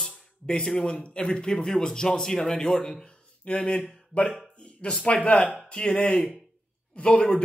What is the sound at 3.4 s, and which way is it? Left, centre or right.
Speech, left.